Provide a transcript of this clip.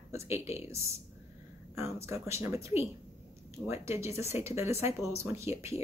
Was 8 days. Let's go to question number 3. What did Jesus say to the disciples when he appeared?